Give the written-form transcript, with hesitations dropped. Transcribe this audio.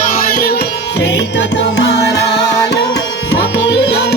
আলো, সেই তো তোমার আলো সকল।